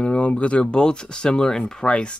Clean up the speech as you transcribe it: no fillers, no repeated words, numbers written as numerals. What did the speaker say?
Because they're both similar in price.